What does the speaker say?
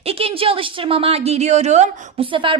İkinci alıştırmama geliyorum. Bu sefer